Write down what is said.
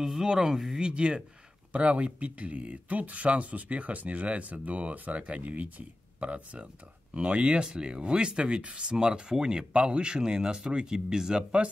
Узором в виде правой петли. Тут шанс успеха снижается до 49%. Но если выставить в смартфоне повышенные настройки безопасности,